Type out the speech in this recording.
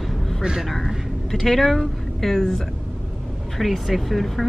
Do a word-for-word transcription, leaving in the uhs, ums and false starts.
For dinner. Potato is pretty safe food for me.